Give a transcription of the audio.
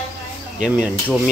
Cov me nyuam ntsuag.